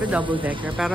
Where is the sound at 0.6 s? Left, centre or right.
Centre.